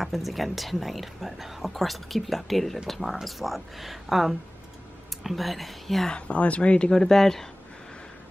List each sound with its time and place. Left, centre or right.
0.0 s speech: centre
6.0 s speech: left
6.9 s speech: centre